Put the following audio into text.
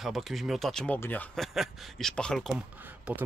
Albo jakimś miotaczem ognia i szpachelką potem.